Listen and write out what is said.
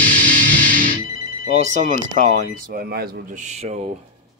Well, someone's calling, so I might as well just show.